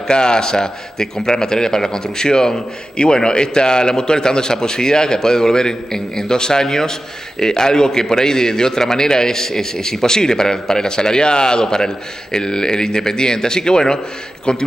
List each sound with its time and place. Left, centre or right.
0.1 s a man's voice: left